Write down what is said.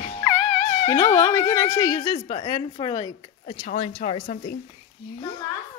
You know what? We can actually use this button for like a challenge or something. Yeah.